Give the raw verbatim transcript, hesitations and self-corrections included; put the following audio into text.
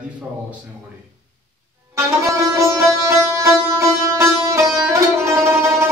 ردیف آقا حسین قلی.